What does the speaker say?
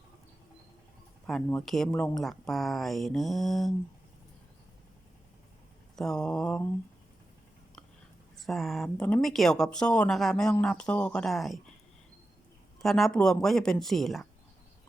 ผ่านหัวเข็มลงหลักไป 1 2 3ตรงนี้ไม่เกี่ยวกับโซ่นะคะ ไม่ต้องนับโซ่ก็ได้ ถ้านับรวมก็จะเป็น4หลัก